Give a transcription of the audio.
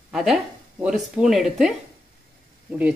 அதை ஒரு ஸ்பூன் எடுத்து இப்படி.